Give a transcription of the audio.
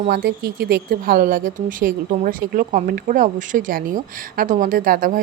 তোমাদের কি কি দেখতে ভালো লাগে তোমরা সেগুলো কমেন্ট করে অবশ্যই জানিও। আর তোমাদের দাদাভাই।